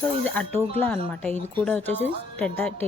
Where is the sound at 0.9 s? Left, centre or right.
Centre.